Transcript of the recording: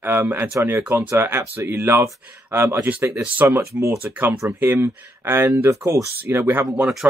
Antonio Conte. Absolutely love. I just think there's so much more to come from him. And of course, you know, we haven't won a trophy.